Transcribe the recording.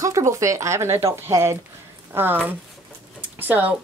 Comfortable fit. I have an adult head. So